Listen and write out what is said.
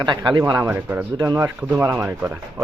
একটা খালি মারামারি করে, দুটা নয় শুধু মারামারি করে।